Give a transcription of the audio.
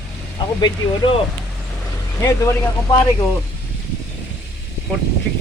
Ako 21. Ngayon, dumating ang kumpare ko, 46.